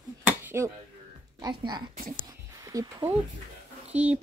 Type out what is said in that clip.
Shoot, that's not. You pull.